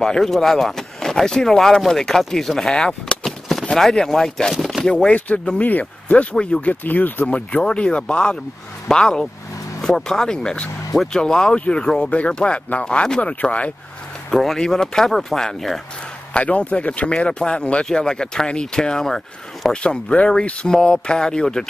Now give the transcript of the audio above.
Here's what I want. I've seen a lot of them where they cut these in half, and I didn't like that. You wasted the medium. This way you get to use the majority of the bottom bottle for potting mix, which allows you to grow a bigger plant. Now I'm going to try growing even a pepper plant in here. I don't think a tomato plant, unless you have like a Tiny Tim or some very small patio to